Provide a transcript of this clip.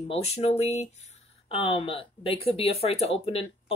Emotionally. They could be afraid to open